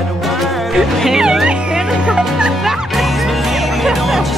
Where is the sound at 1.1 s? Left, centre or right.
Centre.